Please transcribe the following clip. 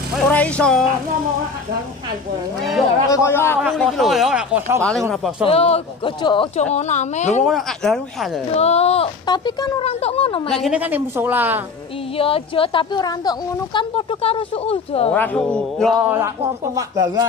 Ora iso. Kowe kaya aku iki lho. Ya ora poso. Paling ora poso. Yo, ojo ngono, amen. Lho wong ora darusan. Yo, tapi kan ora entuk ngono, Men. Lah kene kan ning musola. Iya, Jo, tapi ora entuk ngono kan padha karo suudzon. Ora yo, ora cuma bangga.